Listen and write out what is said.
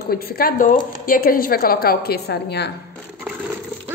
Liquidificador. E aqui a gente vai colocar o que, Sarinha?